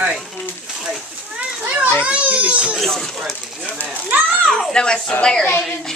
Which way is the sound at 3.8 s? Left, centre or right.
Right.